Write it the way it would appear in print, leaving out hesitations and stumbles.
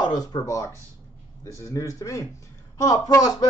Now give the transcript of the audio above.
Autos per box. This is news to me. Hot Prospect.